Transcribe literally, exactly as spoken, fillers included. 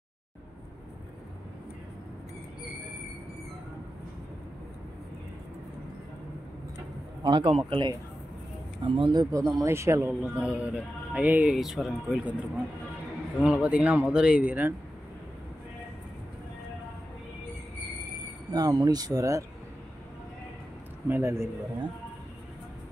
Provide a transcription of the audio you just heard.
வணக்கம் மக்களே, நம்ம வந்து இப்போ வந்து மலேசியாவில் உள்ள ஒரு ஐஏ ஈஸ்வரன் கோயிலுக்கு வந்திருக்கோம். இவங்களை பார்த்தீங்கன்னா மதுரை வீரன், முனீஸ்வரர் மேலே எழுதிருக்கு பாருங்க.